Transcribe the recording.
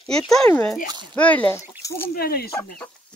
Yeter mi? Yeter. Böyle. Bugün böyle yesinler.